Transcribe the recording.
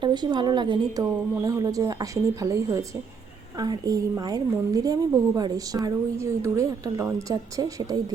বেশি ভালো লাগেনি, তো মনে হলো যে আসেনি ভালোই হয়েছে। আর এই মায়ের মন্দিরে আমি বহুবার এসেছি। আর ওই যে ওই দূরে একটা লঞ্চ যাচ্ছে, সেটাই।